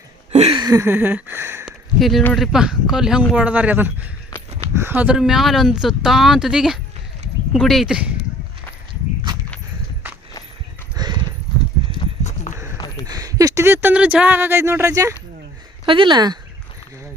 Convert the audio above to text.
ಇಲ್ಲಿ ನೋಡ್ರಿಪ್ಪ, ಕಲ್ಲು ಹೆಂಗೆ ಹೊಡೆದಾರಿ ಅದನ್ನು. ಅದ್ರ ಮ್ಯಾಲೆ ಒಂದು ಸುತ್ತಾನ್ ತುದಿಗೆ ಗುಡಿ ಐತ್ರಿ. ಎಷ್ಟು ಇತ್ತಂದ್ರೆ ಜಳ ಆಗಾಗೈತೆ ನೋಡ್ರಜ್ಜ, ಹೌದಿಲ್ಲ?